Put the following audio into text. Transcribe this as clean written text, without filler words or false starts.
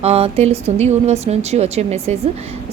తెలుస్తుంది యూనివర్స్ నుంచి వచ్చే మెసేజ్.